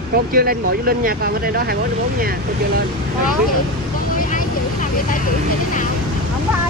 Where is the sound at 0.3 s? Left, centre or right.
Right.